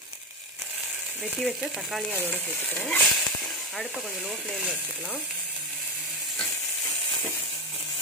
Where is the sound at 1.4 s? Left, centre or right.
Centre.